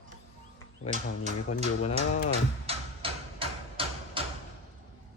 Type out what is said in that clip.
เบิ่งห้องนี้มีคนอยู่บ่เนาะ?